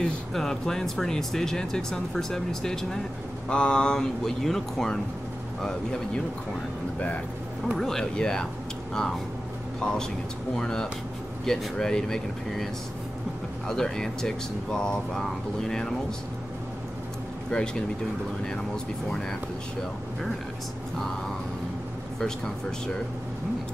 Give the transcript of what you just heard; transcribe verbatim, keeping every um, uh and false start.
Uh, plans for any stage antics on the First Avenue stage tonight? Um, well, unicorn. Uh, we have a unicorn in the back. Oh, really? Oh, yeah. Um, polishing its horn up, getting it ready to make an appearance. Other antics involve um, balloon animals. Greg's gonna be doing balloon animals before and after the show. Very nice. Um, first come, first serve. Mm.